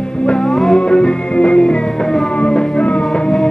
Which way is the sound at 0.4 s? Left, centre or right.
Centre.